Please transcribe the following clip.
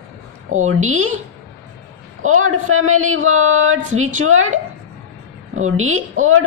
O D, odd family words. Which word? O D, odd.